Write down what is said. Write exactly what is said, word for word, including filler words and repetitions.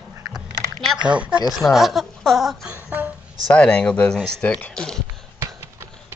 Nope. Nope, guess not. Side angle doesn't stick.